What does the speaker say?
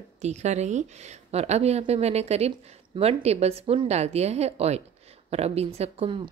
तीखा नहीं। और अब यहाँ पे मैंने करीब 1 टेबलस्पून डाल दिया है ऑयल। और अब इन सबको हम